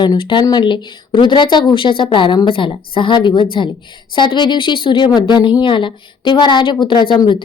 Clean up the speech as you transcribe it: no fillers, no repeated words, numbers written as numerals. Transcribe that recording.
अनुष्ठान मांडले. रुद्राचा घोषाचा प्रारंभ झाला. 6 दिवस झाले. सातव्या दिवशी सूर्य मध्यान्ही आला, तेव्हा राजपुत्राचा मृत्यू.